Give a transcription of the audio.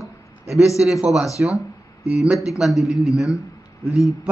Ebyen se lenfòmasyon, e Mèt Lucmane Delille li menm, li.